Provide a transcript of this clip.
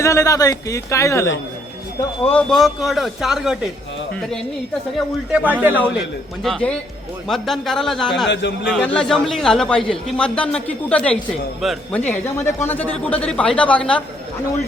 झालंय दादा, हे काय झालंय? इथं अ, ब, क, ड चार गट आहेत, तर यांनी इथं सगळे उलटे पालटे लावले. म्हणजे जे मतदान करायला जाणार त्यांना जम्बलिंग झालं पाहिजे की मतदान नक्की कुठं द्यायचंय. म्हणजे ह्याच्यामध्ये कोणाचा तरी कुठं तरी फायदा भागणार आणि उलट.